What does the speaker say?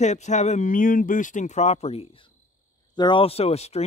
Hips have immune boosting properties. They're also astringent.